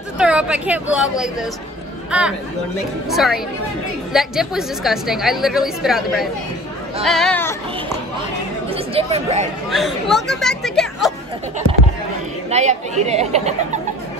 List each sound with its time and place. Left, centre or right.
0.2 s a woman's voice: centre
8.6 s speech: centre
9.7 s speech: centre
12.4 s speech: right